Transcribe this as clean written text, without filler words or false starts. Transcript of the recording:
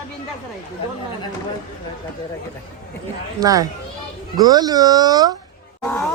बिंदास राहायचे 2 नाही गोलू.